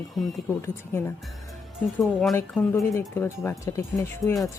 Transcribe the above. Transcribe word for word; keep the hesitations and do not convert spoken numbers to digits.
ঘুম থেকে উঠেছে কিনা, কিন্তু অনেকক্ষণ ধরেই দেখতে পাচ্ছি বাচ্চাটা এখানে শুয়ে আছে।